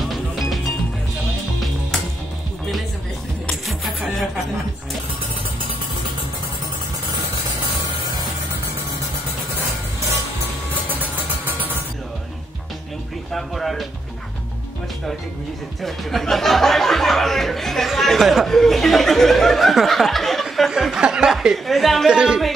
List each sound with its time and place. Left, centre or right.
0.1 s music: centre
3.6 s music: centre
10.9 s vehicle: right
13.3 s a sound: centre
15.8 s a sound: centre
21.0 s chuckle: centre
22.0 s speech: centre